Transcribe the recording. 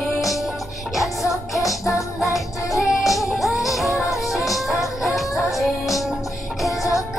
약속했던 날들이 힘없이 다 흩어진 그저.